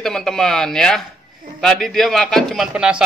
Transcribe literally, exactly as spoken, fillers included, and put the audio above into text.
Teman-teman ya. Tadi dia makan cuman penasaran.